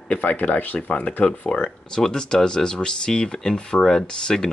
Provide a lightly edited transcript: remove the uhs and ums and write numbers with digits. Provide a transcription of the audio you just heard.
If I could actually find the code for it. So what this does is receive infrared signal.